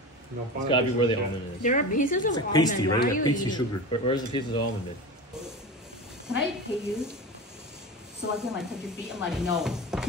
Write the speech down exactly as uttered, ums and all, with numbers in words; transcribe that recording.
No, It's gotta be where the almond is. There are pieces of It's like almond. pasty, right? Like Why are you eating? pasty sugar. Where, where's the pieces of almond, babe? Can I pay you so I can like touch your feet? I'm like, no.